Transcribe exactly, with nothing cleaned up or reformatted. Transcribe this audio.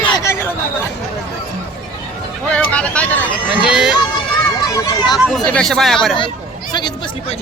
म्हणजे तुमच्यापेक्षा बाया बऱ्या. सगळीच बसली पाहिजे.